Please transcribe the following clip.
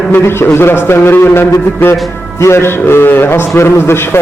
Etmedik, özel hastanelere yönlendirdik ve diğer hastalarımız da şifa.